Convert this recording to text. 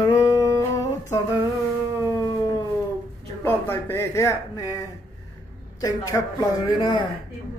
Cho tôi lo tài bể thế nè, chân chấp lời đi nè.